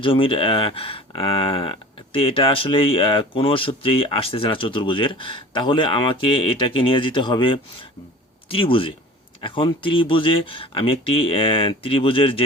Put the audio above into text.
জমির তে এটা আসলেই কোনো সূত্রেই আসতেছে না চতুর্ভুজের। তাহলে আমাকে এটাকে নিয়ে যেতে হবে ত্রিভুজে। এখন ত্রিভুজে আমি একটি ত্রিভুজের যে